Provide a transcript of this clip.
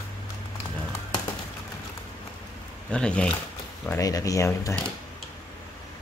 Đó. Rất là dày. Và đây là cái dao chúng ta.